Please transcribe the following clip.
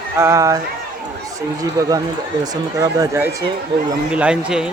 આ શિવજી ભગવાનનું દર્શન કરવા બધા જાય છે. બહુ લંબી લાઈન છે અહીં.